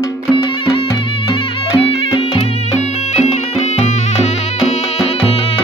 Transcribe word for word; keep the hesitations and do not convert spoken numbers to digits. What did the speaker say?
(no speech)